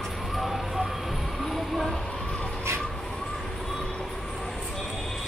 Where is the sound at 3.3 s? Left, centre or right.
Centre.